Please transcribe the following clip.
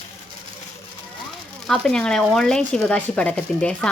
അപ്പം ഞങ്ങളെ ഓൺലൈൻ ശിവകാശി പടക്കത്തിന്റെ.